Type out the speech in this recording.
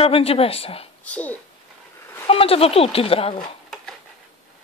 La principessa? Sì. Ha mangiato tutti il drago.